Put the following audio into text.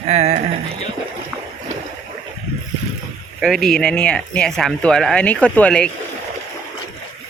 เออ เออดีนะเนี่ย เนี่ยสามตัวแล้ว อันนี้ก็ตัวเล็ก